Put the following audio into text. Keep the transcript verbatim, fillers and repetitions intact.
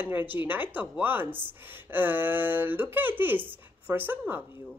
Energy, Knight of Wands. Uh, look at this. For some of you,